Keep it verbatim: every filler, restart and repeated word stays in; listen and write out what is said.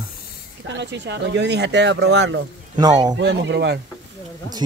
Están los chicharrones. Yo dije, te voy a probarlo. No. Podemos probar. Sí.